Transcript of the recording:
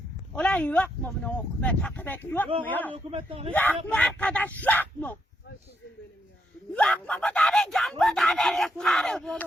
Ulan yok mu bunun hükümet hakimiyeti yok mu ya? Yok mu arkadaş, yok mu? Yok mu, bu da bir can, bu da bir karı.